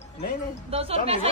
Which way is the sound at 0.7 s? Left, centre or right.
Centre.